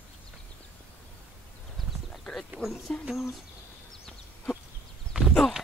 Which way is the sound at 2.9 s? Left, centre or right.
Centre.